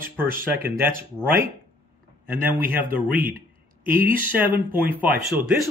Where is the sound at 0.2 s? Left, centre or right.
Centre.